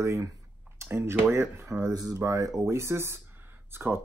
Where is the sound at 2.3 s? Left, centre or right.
Right.